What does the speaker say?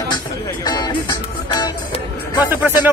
Mostra pra você meu.